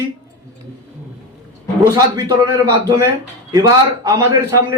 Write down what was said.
প্রসাদ বিতরণের মাধ্যমে এবার আমাদের সামনে।